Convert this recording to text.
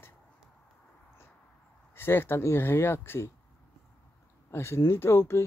Zeg dan in reactie. Als je niet open.